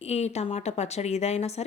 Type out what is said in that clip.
ఈ టమాటా పచ్చడి ఇదైనా సరే.